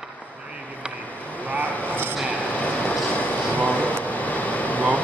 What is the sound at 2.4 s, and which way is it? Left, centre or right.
Vehicle, left.